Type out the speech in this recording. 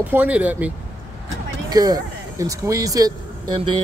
Point it at me. Good. And squeeze it, and then.